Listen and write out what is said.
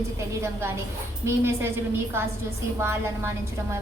తెలియడం కానీ, మీ మెసేజ్లు మీ కాల్స్ చూసి వాళ్ళు అనుమానించడం.